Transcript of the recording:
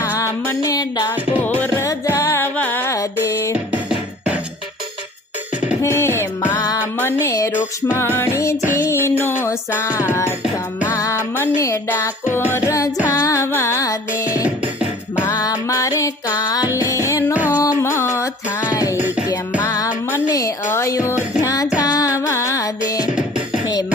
મને ડાકોર જાવા દે. હે મા, મને રૂક્ષ્મણીજીનો સાથ, મા મને ડાકોર જાવા દે. મા, મારે કાલે નો થાય કે મા મને અયોધ્યા જાવા દે. હે.